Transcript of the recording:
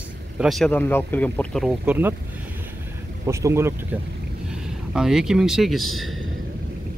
Россиядан эле алып келген Портер болуп көрүнөт. Кош дөңгөлөктүү экен. 2008.